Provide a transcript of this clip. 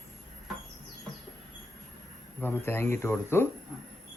അപ്പം അമ്മ തേങ്ങ ഇട്ട് കൊടുത്തു.